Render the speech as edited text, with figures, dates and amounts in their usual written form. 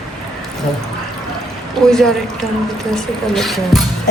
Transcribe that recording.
ওই যে আরেকটা দিতে আছে তাহলে তো।